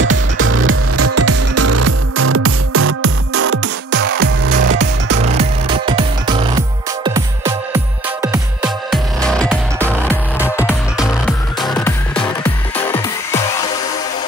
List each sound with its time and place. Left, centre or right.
0.0 s music: right
5.2 s music: centre